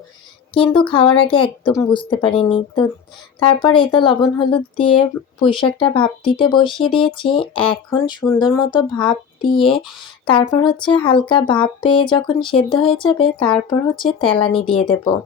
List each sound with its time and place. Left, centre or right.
0.5 s speech: centre